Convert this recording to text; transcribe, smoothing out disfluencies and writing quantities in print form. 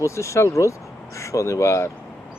সাল রোজ শনিবার।